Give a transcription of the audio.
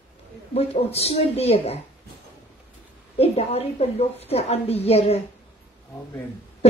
Moet ons so lewe en daardie belofte aan die Here. Amen.